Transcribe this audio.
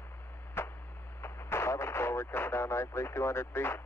11 forward coming down nicely, 200 feet.